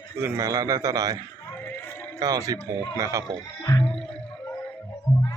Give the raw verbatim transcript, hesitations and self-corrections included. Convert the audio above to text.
ขึ้นมาแล้วได้เท่าไหร่ เก้าสิบหกนะครับผม